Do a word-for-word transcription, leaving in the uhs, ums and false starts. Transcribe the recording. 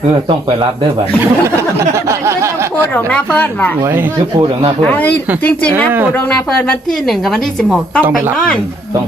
เออต้องไปรับเด้อบัดนี้ คือต้องพูดออกหน้าเพิ่นว่ะ โอ้ย คือพูดของหน้าเพื่อน เอาจริง ๆ นะปู่ดงนาเพลินวันที่หนึ่งกับวันที่สิบหกต้องไปนอน ต้อง